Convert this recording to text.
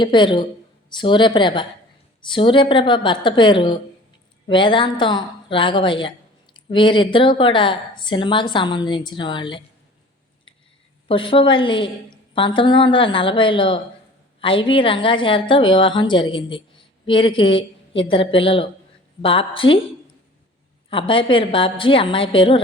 పేరు సూర్యప్రభ. సూర్యప్రభ భర్త పేరు వేదాంతం రాఘవయ్య. వీరిద్దరూ కూడా సినిమాకు సంబంధించిన వాళ్ళే. పుష్పవల్లి 1940లో ఐవి రంగాచారితో వివాహం జరిగింది. వీరికి ఇద్దరు పిల్లలు, బాబ్జీ, అబ్బాయి పేరు బాబ్జీ, అమ్మాయి పేరు.